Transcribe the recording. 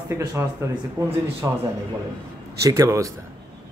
থেকে সহজতর হয়েছে, কোন জিনিস সহজ হয় নাই বলেন? শিক্ষা ব্যবস্থা।